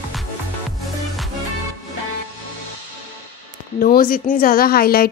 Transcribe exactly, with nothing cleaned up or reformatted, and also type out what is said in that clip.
Nose इतनी ज़्यादा highlight.